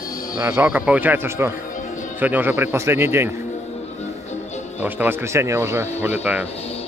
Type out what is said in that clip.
Да, жалко получается, что сегодня уже предпоследний день, потому что в воскресенье я уже улетаю.